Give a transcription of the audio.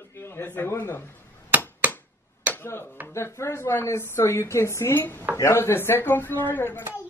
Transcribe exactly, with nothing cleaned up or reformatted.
El segundo. So the first one is so you can see. Yep. But the second floor, you're gonna.